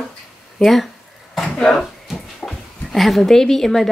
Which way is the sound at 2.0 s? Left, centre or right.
Centre.